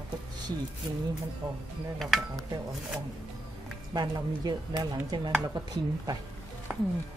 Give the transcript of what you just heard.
ก็ฉีกอย่างนี้มันออกแล้วเราก็เอาแต่อ่อนๆบ้านเรามีเยอะแล้วหลังจากนั้นเราก็ทิ้งไป